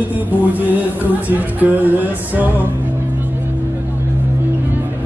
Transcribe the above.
И будет крутить колесо.